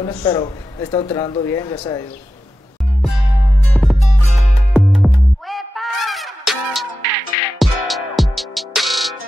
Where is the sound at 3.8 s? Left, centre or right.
Centre.